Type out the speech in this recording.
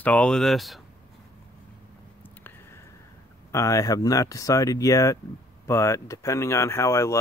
All of this, I have not decided yet, but depending on how I